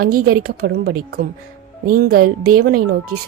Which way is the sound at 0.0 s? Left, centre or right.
Right.